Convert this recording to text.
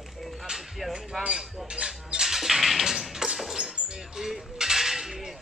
Asuciya sukhang. Bhaveti.